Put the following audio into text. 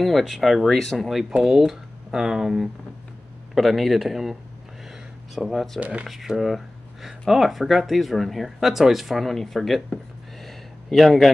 Which I recently pulled, but I needed him, so that's an extra. Oh, I forgot these were in here. That's always fun when you forget. Young Gun.